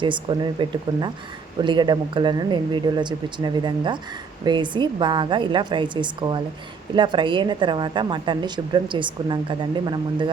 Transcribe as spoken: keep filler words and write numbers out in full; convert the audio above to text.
చేసుకొని పెట్టుకున్న ఉల్లిగడ్డ ముక్కలను నేను వీడియోలో చూపించిన విధంగా వేసి బాగా ఇలా ఫ్రై చేసుకోవాలి. ఇలా ఫ్రై అయిన తర్వాత మటన్ని శుభ్రం చేసుకున్నాం కదండి మనం ముందుగా.